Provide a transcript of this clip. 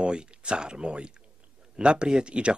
Moj, car moj. Naprijed iđahu.